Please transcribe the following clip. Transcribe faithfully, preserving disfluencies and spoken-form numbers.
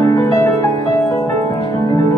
(no speech)